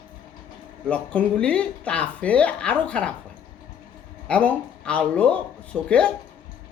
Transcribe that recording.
লক্ষণগুলি তাপে আরও খারাপ হয় এবং আলো চোখে।